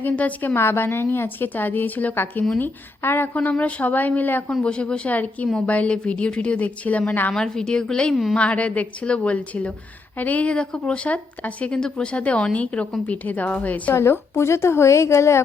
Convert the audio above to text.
কিন্তু আজকে মা বানায়নি, আজকে চা দিয়েছিল কাকিমুনি। আর এখন আমরা সবাই মিলে এখন বসে বসে আর কি মোবাইলে ভিডিও টিডিও দেখছিলাম, মানে আমার ভিডিওগুলোই মারা দেখছিল, বলছিল। আর এই যে দেখো প্রসাদ, আজকে কিন্তু প্রসাদে অনেক রকম পিঠে দেওয়া হয়েছে। চলো পুজো তো হয়েই গেল।